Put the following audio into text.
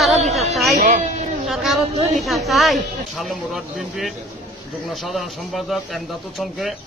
বিচার চাই, সরকারত্তু বিচার চাই। 7 নম্বর ওয়ার্ড বিএনপির যুগ্ম সাধারণ সম্পাদক এমদাদ হোসেনকে।